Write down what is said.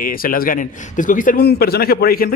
se las ganen. ¿Te escogiste algún personaje por ahí, Henry?